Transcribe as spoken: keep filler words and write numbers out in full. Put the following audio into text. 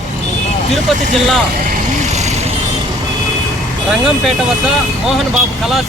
తిరుపతి జిల్లా రంగంపేట వద్ద మోహన్ బాబు కళాశాల.